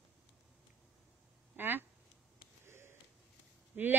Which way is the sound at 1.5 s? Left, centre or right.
Right.